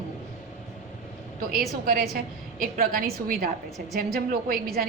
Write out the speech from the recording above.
તો એ શું કરે છે? એક પ્રકારની સુવિધા આપે છે. જેમ જેમ લોકો એકબીજાની